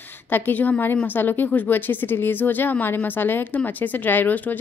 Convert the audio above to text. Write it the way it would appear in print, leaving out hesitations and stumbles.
ताकि जो हमारे मसालों की खुशबू अच्छे से रिलीज़ हो जाए, हमारे मसाले एकदम अच्छे से ड्राई रोस्ट हो जाए।